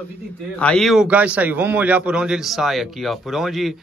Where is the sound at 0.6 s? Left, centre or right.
Centre.